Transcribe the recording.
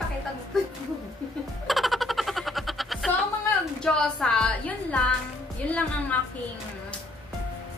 Pakita mo. So, mga Diyosa, yun lang. Yun lang ang aking